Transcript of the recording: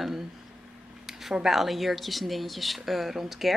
Voor bij alle jurkjes en dingetjes rond kerst.